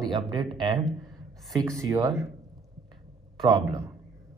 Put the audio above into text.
The update and fix your problem.